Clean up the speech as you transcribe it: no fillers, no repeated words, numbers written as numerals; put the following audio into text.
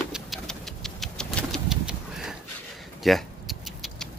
Gel.